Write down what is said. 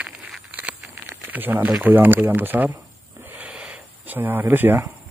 Di sana ada goyangan-goyangan besar. Saya rilis ya.